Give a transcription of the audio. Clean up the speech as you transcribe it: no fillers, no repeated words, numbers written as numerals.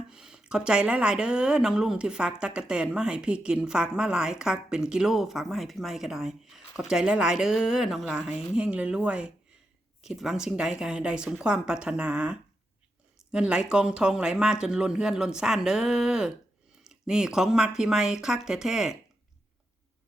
ขอบใจหลายๆเด้อน้องลุงที่ฝากตั๊กแตนมาให้พี่กินฝากมาหลายคักเป็นกิโลฝากมาให้พี่ใหม่ก็ได้ ขอบใจหลายๆเด้อน้องหลาให้เฮงๆรวยๆ คิดหวังสิ่งใดก็ให้ได้สมความปรารถนา เงินไหลกองทองไหลมาจนล้นเฮือนล้นซ่านเด้อ นี่ของมักพี่ใหม่คักแท้ๆ